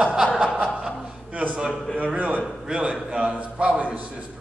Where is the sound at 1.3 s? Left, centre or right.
Right.